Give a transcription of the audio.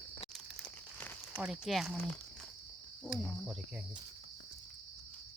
พอได้แกงมานี่ โอ้ย พอได้แกงอยู่